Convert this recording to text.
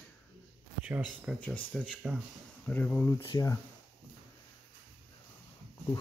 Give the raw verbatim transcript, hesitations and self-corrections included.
Ciastka, ciasteczka, rewolucja.